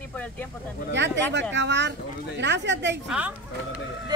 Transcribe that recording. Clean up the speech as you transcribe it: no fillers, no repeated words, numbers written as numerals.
Y por el tiempo también. Ya te iba a acabar. Gracias, Daisy. ¿Ah?